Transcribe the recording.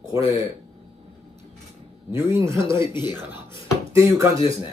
これ、ニューイングランド IPA かなっていう感じですね。